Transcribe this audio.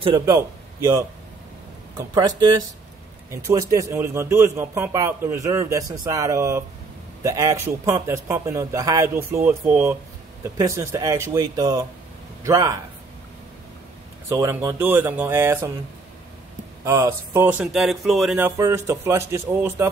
To the belt. You compress this and twist this, and what it's going to do is it's going to pump out the reserve that's inside of the actual pump that's pumping the hydrofluid for the pistons to actuate the drive. So what I'm going to do is I'm going to add some full synthetic fluid in there first to flush this old stuff.